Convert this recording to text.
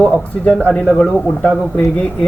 Oxygen ಅನಿಲಗಳು ಉಂಟಾಗುವ ಕ್ರಿಯೆಗೆ.